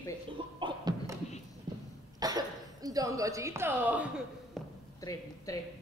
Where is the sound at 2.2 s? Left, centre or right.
Centre.